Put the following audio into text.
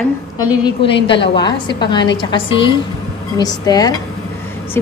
Naliligo na yung dalawa, si panganay tsaka si Mister. Si